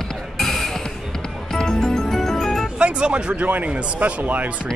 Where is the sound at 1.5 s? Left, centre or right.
Centre.